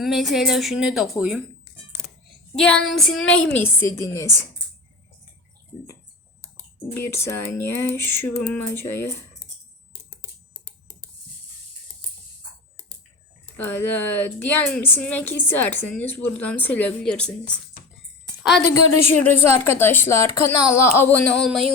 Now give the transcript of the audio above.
Mesela şunu da koyayım. Diyelim silmek mi istediniz? Bir saniye, şu maçayı. Diyelim silmek isterseniz buradan silebilirsiniz. Hadi görüşürüz arkadaşlar. Kanala abone olmayı